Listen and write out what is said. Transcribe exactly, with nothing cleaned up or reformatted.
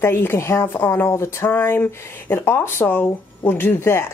that you can have on all the time. It also will do this.